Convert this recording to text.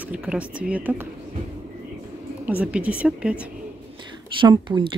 Несколько расцветок за 55. Шампунь.